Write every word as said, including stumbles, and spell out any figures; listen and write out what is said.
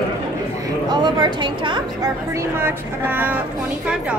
All of our tank tops are pretty much about twenty-five dollars.